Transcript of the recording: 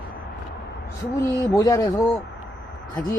수분이 모자라서 가지.